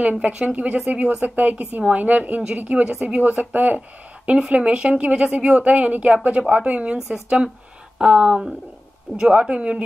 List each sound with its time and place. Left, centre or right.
0.0 s speech: right
8.0 s speech: centre